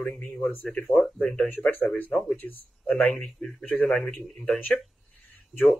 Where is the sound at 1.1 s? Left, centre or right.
Left.